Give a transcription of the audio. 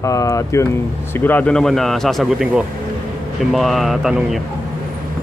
At yun, sigurado naman na sasagutin ko yung mga tanong nyo.